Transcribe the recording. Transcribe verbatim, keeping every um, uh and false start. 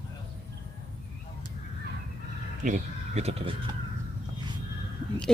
এই দেখুন, ভেতরটা দেখুন।